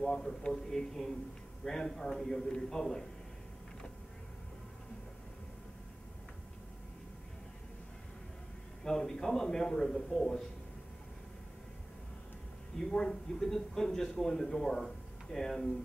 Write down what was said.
Walker Post 18, Grand Army of the Republic. Now, to become a member of the post, you couldn't just go in the door and